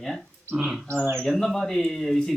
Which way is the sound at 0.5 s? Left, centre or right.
Centre.